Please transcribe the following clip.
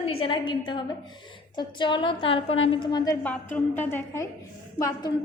নিজেরা কিনতে হবে। তো চলো তারপর আমি তোমাদের বাথরুমটা দেখাই। বাথরুম।